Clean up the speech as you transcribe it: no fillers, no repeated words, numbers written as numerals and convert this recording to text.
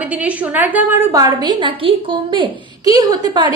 দিনে সোনার দাম আরো বাড়বে নাকি কমবে, কি হতে পারে?